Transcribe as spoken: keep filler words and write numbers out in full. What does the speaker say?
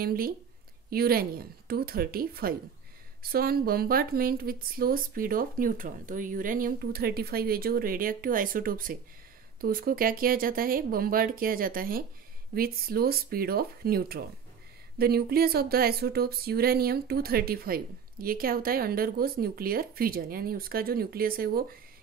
Namely uranium two thirty five. So on bombardment with slow speed of neutron, तो uranium two thirty five ये जो radio active isotopes है, तो उसको क्या किया जाता है? बम्बार्ड किया जाता है with slow speed of neutron. The nucleus of the isotopes uranium two thirty five, ये क्या होता है? Undergoes nuclear fusion, यानी उसका जो न्यूक्लियस है वो।